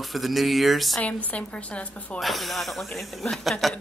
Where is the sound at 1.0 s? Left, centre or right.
Centre.